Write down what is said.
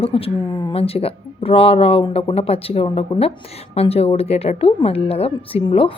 కొంచెం మంచిగా రా రా ఉండకుండా, పచ్చిగా ఉండకుండా మంచిగా ఉడికేటట్టు మెల్లగా సిమ్లో.